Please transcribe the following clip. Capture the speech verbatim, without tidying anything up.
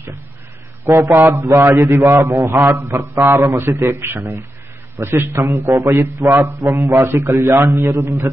Kopadva yadiva mohat bhartaramasi te kshane Vasishtham kopayitva tvam vasi kalyanyarundhati.